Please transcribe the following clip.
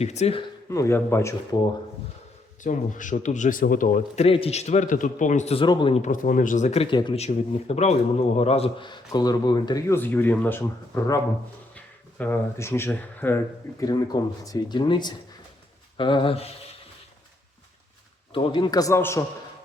Цих, ну, я бачу по цьому, що тут вже все готово. Третє, четверте тут повністю зроблені, просто вони вже закриті, я ключі від них не брав. І минулого разу, коли робив інтерв'ю з Юрієм, нашим прорабом, точніше, керівником цієї дільниці, то він казав, що